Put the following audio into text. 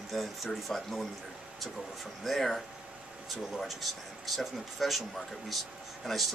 Then 35 millimeter took over from there to a large extent, except in the professional market. And I still